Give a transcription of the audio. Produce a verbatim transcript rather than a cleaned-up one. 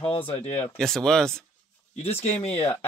Hall's idea. Yes, it was. You just gave me a